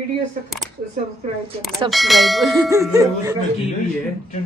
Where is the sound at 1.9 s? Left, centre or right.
Centre.